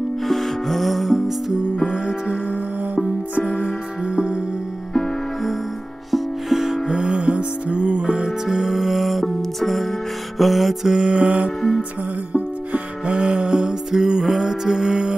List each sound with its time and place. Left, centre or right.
0.3 s music: centre
1.9 s music: centre
6.1 s music: centre
6.9 s music: right
8.5 s music: centre
11.1 s music: right